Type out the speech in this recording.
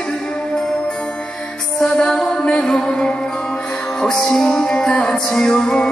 定めの星たちよ。